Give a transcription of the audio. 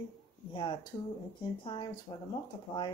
You have 2 and 10 times for the multiplier.